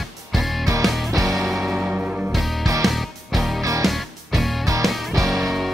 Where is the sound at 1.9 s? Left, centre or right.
Centre.